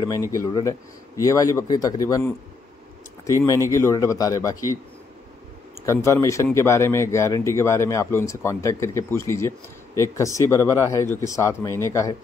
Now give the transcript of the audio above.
महीने की लोडेड है। ये वाली बकरी तकरीबन 3 महीने की लोडेड बता रहे हैं। बाकी कंफर्मेशन के बारे में, गारंटी के बारे में आप लोग उनसे कांटेक्ट करके पूछ लीजिए। एक खस्सी बरबरा है जो कि 7 महीने का है।